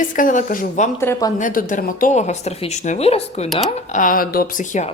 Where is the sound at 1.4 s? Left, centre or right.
Left.